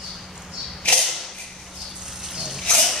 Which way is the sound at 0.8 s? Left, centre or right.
Left.